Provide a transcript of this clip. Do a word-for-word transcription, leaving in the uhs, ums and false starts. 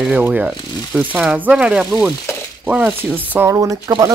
Điều hiện từ xa rất là đẹp luôn, quá là xịn sò luôn đấy các bạn ơi.